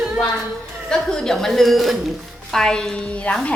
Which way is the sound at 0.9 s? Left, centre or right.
Centre.